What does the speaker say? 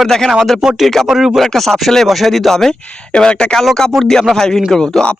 দেখেন আমাদের পট্টির কাপড়ের উপর একটা সাপ সেলাই বসায় দিতে হবে। এবার একটা কালো কাপড় দিয়ে আমরা পাইপিং করবো। তো।